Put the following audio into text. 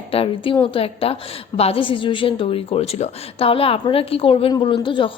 একটা রীতিমতো একটা বাজে সিচুয়েশন তৈরি করেছিল। তাহলে আপনারা কি করবেন বলুন তো? যখন